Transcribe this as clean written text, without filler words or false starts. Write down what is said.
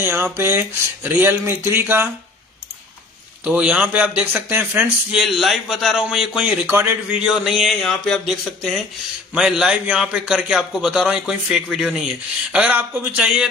यहाँ पे Realme 3 का। तो यहाँ पे आप देख सकते हैं फ्रेंड्स, ये लाइव बता रहा हूं मैं, ये कोई रिकॉर्डेड वीडियो नहीं है। यहाँ पे आप देख सकते हैं मैं लाइव यहाँ पे करके आपको बता रहा हूँ, ये कोई फेक वीडियो नहीं है। अगर आपको भी चाहिए।